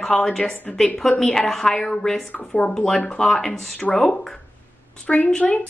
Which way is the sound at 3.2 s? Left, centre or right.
Centre.